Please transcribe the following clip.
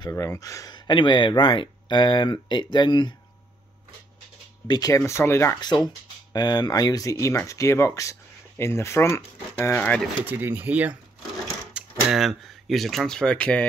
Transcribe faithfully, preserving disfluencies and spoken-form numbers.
For very long. Anyway, right, um, it then became a solid axle. Um, I used the E-Max gearbox in the front. Uh, I had it fitted in here. Um, used a transfer case.